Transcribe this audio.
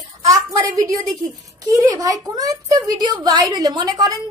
আক মারে ভিডিও দেখি। কি রে ভাই, কোনো একটা ভিডিও ভাইরাল হইলে মনে করেন।